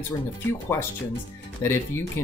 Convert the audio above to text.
Answering a few questions that if you can